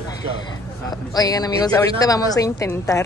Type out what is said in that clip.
Oigan, amigos, ahorita vamos a intentar.